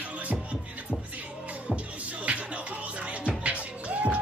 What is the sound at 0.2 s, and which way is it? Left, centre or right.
Music, right.